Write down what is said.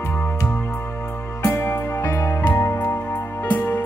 (no speech)